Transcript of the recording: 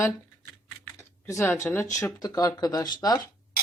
Güzelce çırptık arkadaşlar.